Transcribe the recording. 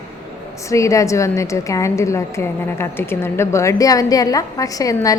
ശ്രീരാജ് വന്നിട്ട് കാൻഡിലൊക്കെ അങ്ങനെ കത്തിക്കുന്നുണ്ട്. ബർത്ത്ഡേ അവന്റെ അല്ല, പക്ഷേ എന്നാലും.